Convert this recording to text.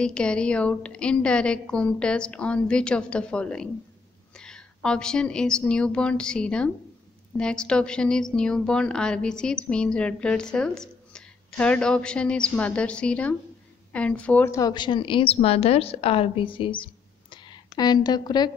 Carry out indirect Coombs test on which of the following? Option is newborn serum. Next option is newborn RBCs, means red blood cells. Third option is mother serum, and fourth option is mother's RBCs. And the correct